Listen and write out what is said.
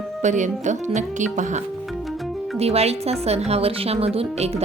पर्यंत नक्की पहा. दिवाळीचा सण हा वर्षामधून एकदा.